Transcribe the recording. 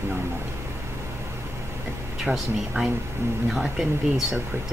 Normally. Trust me, I'm not going to be so quick to